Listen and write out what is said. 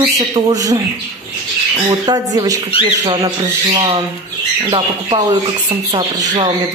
Тоже. Вот та девочка Кеша, она прожила, да, покупала ее как самца, прожила у меня.